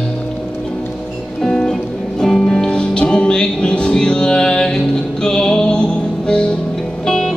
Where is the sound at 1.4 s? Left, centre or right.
Centre.